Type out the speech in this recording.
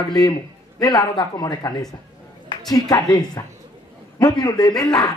Lemo. Nilaro dhako moro e kanisa. Chi kanisa. Mobiro lemo ilaro.